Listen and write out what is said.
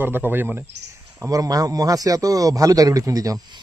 ଦେଖ ଭାଇମାନେ, ଆମର ମହାଶୟା ତ ଭାଲୁ ଜ୍ୟାକେଟ୍ ଗୁଟେ ପିନ୍ଧିଛନ୍।